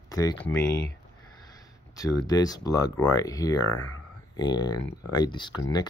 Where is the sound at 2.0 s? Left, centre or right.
Centre.